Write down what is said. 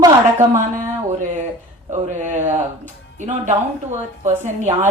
அடக்கமான ஒரு down to earth person. யார்.